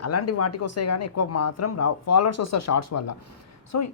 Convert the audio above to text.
అలాంటి వాటికి వస్తాయి కానీ ఎక్కువ మాత్రం రావు. ఫాలోవర్స్ వస్తారు షార్ట్స్ వల్ల. సో.